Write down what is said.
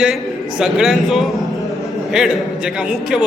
सगळ्यांचो हेड जेका मुख्य.